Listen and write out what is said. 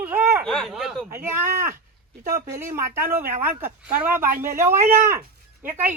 અલ્યા, એ તો પેલી માતાનો વ્યવહાર કરવા બાર મેલ્યો હોય ને, એ કઈ.